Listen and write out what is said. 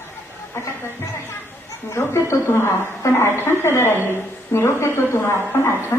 आता कसा राहील? निरोप देतो तुम्हा, पण आठवण सदा राहील. निरोप देतो तुम्हा, पण आठवण.